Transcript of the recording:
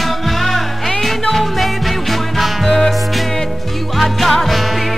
Ain't no maybe when I first met you, I got a